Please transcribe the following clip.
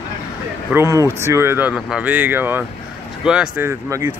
Promóciója, de annak már vége van. És akkor ezt nézzétek meg, itt.